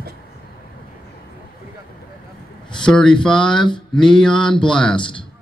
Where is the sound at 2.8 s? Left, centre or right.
Centre.